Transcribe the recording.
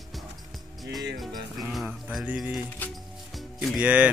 Iya, Bali. Ah, Bali wi. Iki mbiyen.